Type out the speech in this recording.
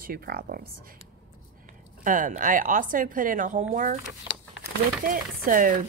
Two problems. I also put in a homework with it, so